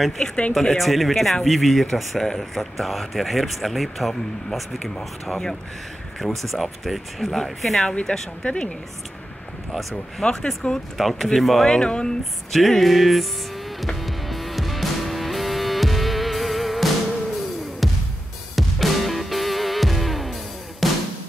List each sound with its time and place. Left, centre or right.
0.5 s speech: centre
5.2 s speech: centre
6.2 s speech: centre
7.8 s speech: centre
10.2 s speech: centre
11.0 s speech: centre
11.7 s speech: left
12.5 s speech: centre
14.0 s music: centre
18.6 s music: centre